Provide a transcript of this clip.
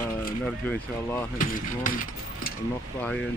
نرجو إن شاء الله أن يكون المقطع.